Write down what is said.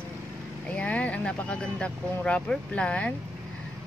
Ayan, ang napakaganda kong rubber plant.